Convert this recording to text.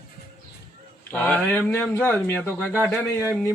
તો હવે એમને એમ છે, મેં તો કઈ કાઢે નહીં એમની.